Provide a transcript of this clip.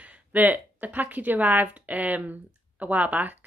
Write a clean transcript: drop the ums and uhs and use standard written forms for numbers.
The package arrived a while back.